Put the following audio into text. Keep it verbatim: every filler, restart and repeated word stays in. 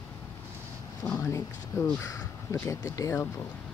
Phonics. Oof, look at the devil.